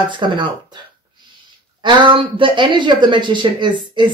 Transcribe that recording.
That's coming out. The energy of the Magician is